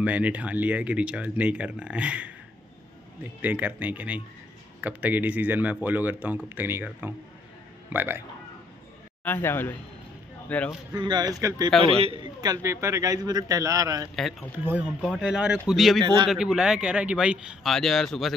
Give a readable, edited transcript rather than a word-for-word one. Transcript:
मैंने ठान लिया है कि रिचार्ज नहीं करना है। देखते हैं करते हैं कि नहीं, कब तक ये डिसीज़न मैं फॉलो करता हूँ, कब तक नहीं करता हूँ। Bye bye. हाँ श्यामल भाई इधर आओ। गाइस कल पेपर है, कल पेपर है गाइस, मेरे को टहला रहा है। अभी भाई हम कहाँ टहला रहे हैं, खुद ही अभी फोन करके बुलाया, कह रहा है कि भाई आ जाओ यार सुबह से।